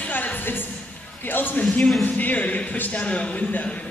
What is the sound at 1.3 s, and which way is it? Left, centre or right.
Speech, left.